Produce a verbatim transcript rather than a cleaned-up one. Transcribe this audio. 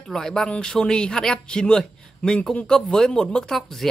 Loại băng Sony hát ép chín mươi mình cung cấp với một mức thóc rẻ.